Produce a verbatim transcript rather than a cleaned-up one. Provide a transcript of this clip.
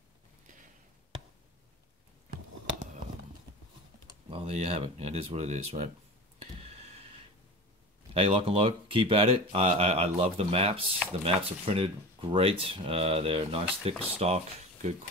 Um, well, there you have it. It is what it is, right? Hey, Lock and Load, keep at it. I, I, I love the maps. The maps are printed great. Uh, they're nice, thick stock, good.